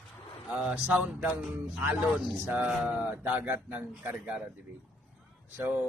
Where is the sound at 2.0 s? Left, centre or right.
Centre.